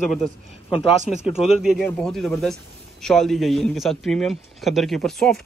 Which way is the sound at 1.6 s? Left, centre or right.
Centre.